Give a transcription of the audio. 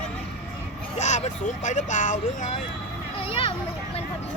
หญ้ามันสูงไปหรือเปล่าหรือไง เออย่ามันพอดี